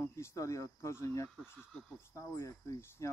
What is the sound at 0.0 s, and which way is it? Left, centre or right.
Speech, left.